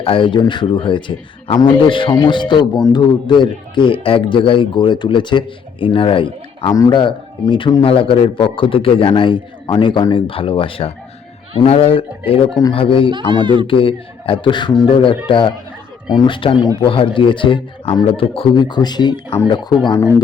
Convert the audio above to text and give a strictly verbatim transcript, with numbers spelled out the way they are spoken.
আয়োজন শুরু হয়েছে। আমাদের সমস্ত বন্ধুদেরকে এক জায়গায় গড়ে তুলেছে এনারাই। আমরা মিঠুন মালাকারের পক্ষ থেকে জানাই অনেক অনেক ভালোবাসা। ওনারা এরকমভাবেই আমাদেরকে এত সুন্দর একটা অনুষ্ঠান উপহার দিয়েছে, আমরা তো খুবই খুশি, আমরা খুব আনন্দ।